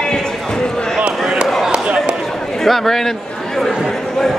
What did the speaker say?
Come on, Brandon. Come on, Brandon.